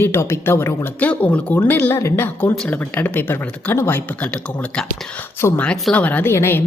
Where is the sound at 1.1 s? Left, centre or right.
Centre.